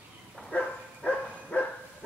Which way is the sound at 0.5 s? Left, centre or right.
Left.